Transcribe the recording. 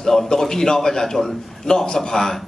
โดยพี่น้องประชาชนนอกสภา